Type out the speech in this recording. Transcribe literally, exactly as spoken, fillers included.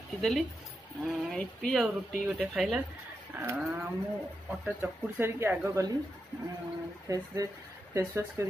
ଦେଲି ଇପି ଆଉ ରୁଟି ଗୋଟେ ଖାଇଲା। ମୁଁ ଅଟା ଚକୁଡ଼ି ସାରିକି ଆଗ ଗଲି ଫେସ୍ରେ ଫେସ୍ ୱାଶ୍ କରି।